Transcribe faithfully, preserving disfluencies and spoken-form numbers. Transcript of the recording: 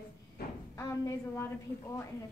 Um, there's a lot of people in the